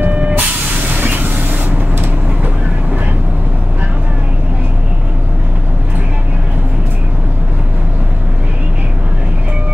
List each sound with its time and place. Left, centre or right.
0.1 s vehicle: right
1.0 s vehicle: right